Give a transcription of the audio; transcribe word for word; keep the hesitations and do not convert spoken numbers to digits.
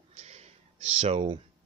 So.